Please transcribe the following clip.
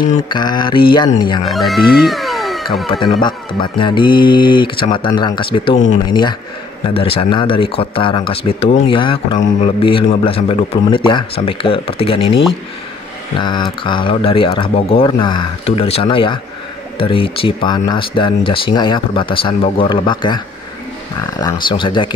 Karian yang ada di Kabupaten Lebak, tepatnya di Kecamatan Rangkas Bitung. Nah ini ya. Nah dari sana, dari kota Rangkas Bitung ya, kurang lebih 15-20 menit ya sampai ke pertigaan ini. Nah kalau dari arah Bogor, nah itu dari sana ya, dari Cipanas dan Jasinga ya, perbatasan Bogor Lebak ya. Nah langsung saja.